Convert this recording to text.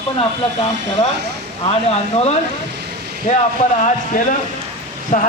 आपण आपलं काम करा आणि आंदोलन हे आपण आज केलं. 6.